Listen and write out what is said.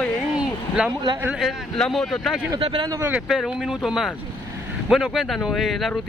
La mototaxi no está esperando, pero que espere un minuto más. Bueno, cuéntanos, la rutina.